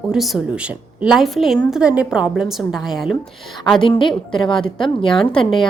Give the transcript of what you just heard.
ഒരു സൊല്യൂഷൻ. ലൈഫിൽ എന്ത് തന്നെ പ്രോബ്ലംസ് ഉണ്ടായാലും അതിന്റെ ഉത്തരവാദിത്തം ഞാൻ തന്നെയാണ്.